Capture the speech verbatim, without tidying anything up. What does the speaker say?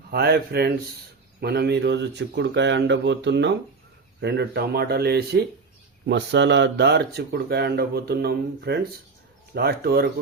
Hi friends, మనం ఈరోజు చిక్కుడుకాయ వండబోతున్నాం. రెండు టమాటాలు వేసి మసాలాదార్ చిక్కుడుకాయ వండబోతున్నాం ఫ్రెండ్స్. లాస్ట్ వరకు.